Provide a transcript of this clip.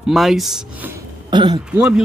Mas com a build.